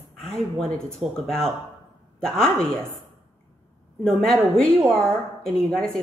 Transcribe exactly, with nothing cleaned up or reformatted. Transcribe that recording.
I wanted to talk about the obvious. No matter where you are in the United States.